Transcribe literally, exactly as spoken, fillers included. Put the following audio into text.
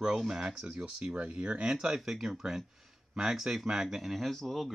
Pro Max, as you'll see right here. Anti-fingerprint, MagSafe magnet, and it has a little